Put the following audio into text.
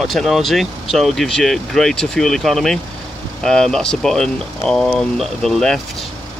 Technology, so it gives you greater fuel economy. That's the button on the left.